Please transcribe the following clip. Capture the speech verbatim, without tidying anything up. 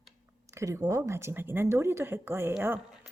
그리고 마지막에는 놀이도 할 거예요.